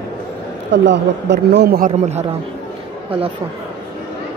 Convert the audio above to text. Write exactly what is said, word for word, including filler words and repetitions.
अल्लाहु अकबर। नौ मुहर्रमुल हराम। अल्लाह।